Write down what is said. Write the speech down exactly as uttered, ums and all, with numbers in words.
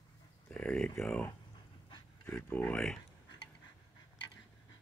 There you go. Good boy.